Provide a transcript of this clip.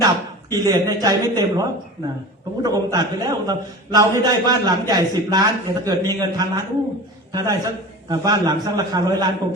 ดับกิเลสในใจไม่เต็มหรอกนะพระพุทธองค์ตรัสไปแล้วเราให้ได้บ้านหลังใหญ่10 ล้านแต่ถ้าเกิดมีเงิน1,000 ล้านอู้ถ้าได้สักบ้านหลังสักราคา100 ล้านคง